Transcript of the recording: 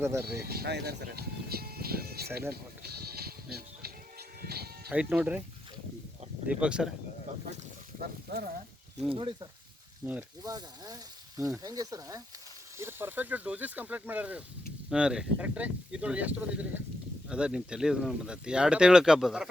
ಅದಾರ ರೀ. ಹಾಂ, ಇದಾರೆ ಸರ್. ಸೈಲೆಂಟ್ ಮಾಡ್ರಿ. ಹೈಟ್ ನೋಡ್ರಿ ದೀಪಕ್ ಸರ್. ಸರ್. ನೋಡಿ ಸರ್. ಹ್ಞೂ ರೀ. ಇವಾಗ ಹೆಂಗೆ ಸರ್, ಇದು perfect doses complete ಮಾಡ್ಯಾರ. ಹಾಂ ರೀ. ಕರೆಕ್ಟ್ ರೀ. ಇದು ನೋಡಿ, ಎಷ್ಟು ಬಂದಿದ್ರಿ ಈಗ? ಅದ ನಿಮ್ಮ ತಲೆ ಬಂದೈತಿ. 2 ತಿಂಗಳ ಕಬ್ಬು ಅದ.